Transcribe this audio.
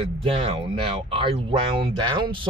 Down. Now, I round down, so